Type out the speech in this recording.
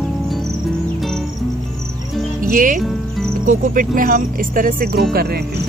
ये कोकोपिट में हम इस तरह से ग्रो कर रहे हैं।